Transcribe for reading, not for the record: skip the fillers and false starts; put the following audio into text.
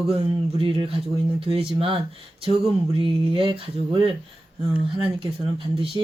적은 무리를 가지고 있는 교회지만 적은 무리의 가족을 하나님께서는 반드시.